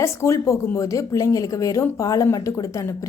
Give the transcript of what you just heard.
School போகும்போது பிள்ளைங்களுக்கு வெறும் பாலை மட்டும் கொடுத்து அனுப்புறீங்க.